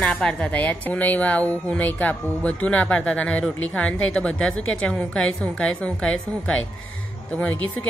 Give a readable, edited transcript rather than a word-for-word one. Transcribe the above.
ના પાડતા હતા, યાદ છે? હું નહીં વાવું, હું નહીં કાપું, બધું ના પાડતા હતા. અને હવે રોટલી ખાવાની થઈ તો બધા શું કહે છે? હું ખાઈશ, હું ખાઈશ, હું ખાઈશ, હું ખાઈશ. તો મરઘી શું કે?